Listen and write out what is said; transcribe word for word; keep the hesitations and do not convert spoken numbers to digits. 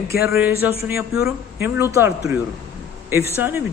Hem kar realizasyonu yapıyorum hem lot arttırıyorum. Efsane bir.